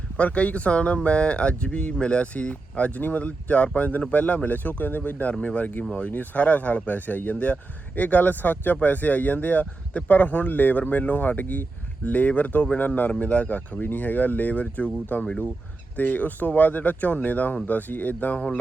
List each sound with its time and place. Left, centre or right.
0.2 s speech: left
5.3 s speech: left
18.3 s speech: centre